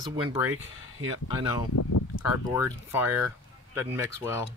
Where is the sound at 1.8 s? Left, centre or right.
Left.